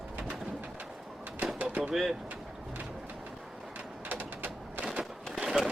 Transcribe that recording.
Gotovi.